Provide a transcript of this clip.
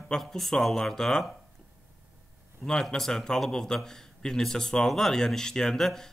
Bax, bu suallarda buna aid məsələn Talıbovda bir neçə sual var. Yəni işləyəndə.